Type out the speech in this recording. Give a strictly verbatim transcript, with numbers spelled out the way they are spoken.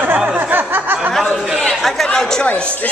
I've got no choice. This